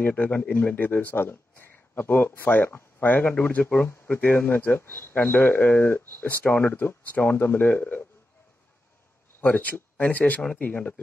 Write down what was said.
ആദ്യമായിട്ട് ഇൻവെന്റ് ചെയ്ത ഒരു സാധനം. അപ്പോൾ ഫയർ കണ്ടുപിടിച്ചപ്പോഴും പ്രത്യേകത എന്ന് വെച്ചാൽ രണ്ട് സ്റ്റോൺ എടുത്തു, സ്റ്റോൺ തമ്മിൽ ഉരച്ചു, അതിന് ശേഷമാണ് തീ കണ്ടെത്തിയത്.